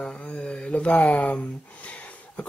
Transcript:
lo va a